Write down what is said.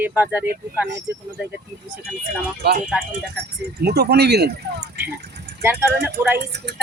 বাজারে, দোকানে, যে কোনো জায়গায় টিভি, সেখানে সিনেমা হচ্ছে, কার্টুন দেখাচ্ছে, মুঠোফোনই বিনোদন। হ্যাঁ, যার কারণে ওরা এই স্কুলটা।